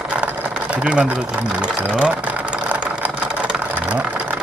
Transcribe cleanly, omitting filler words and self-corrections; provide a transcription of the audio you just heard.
길을 만들어 주시면 되겠죠. 자.